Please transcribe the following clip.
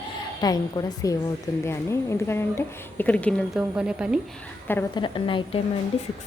Time కూడా save అవుతుంది అని. ఎందుకంటే ఇక్కడ గిన్నెలు తోముకునే పని, తర్వాత నైట్ టైం అండి 6.